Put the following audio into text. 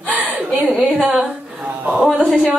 みんなお待たせしま